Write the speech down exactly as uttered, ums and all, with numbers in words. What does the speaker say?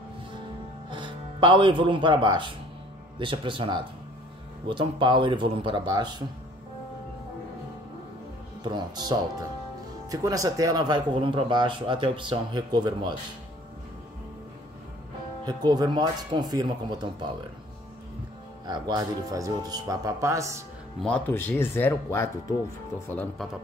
Power e volume para baixo. Deixa pressionado. Botão Power e volume para baixo. Pronto, solta. Ficou nessa tela, vai com o volume para baixo até a opção Recover Mode. Recover Mode, confirma com o botão Power. Aguarde ele fazer outros papapás. Moto G zero quatro, tô, tô falando papapá.